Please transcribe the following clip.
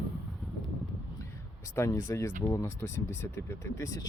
Останній заїзд було на 175 тисяч.